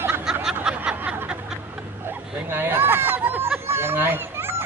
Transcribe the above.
เป็นไงอ่ะ ยังไง